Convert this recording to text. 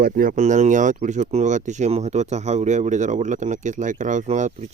बातमी आपण जाणून घ्या. व्हिडिओ शेवटून बघा, अतिशय महत्त्वाचा हा व्हिडिओ. व्हिडिओ जर आवडला तर नक्कीच लाईक करा.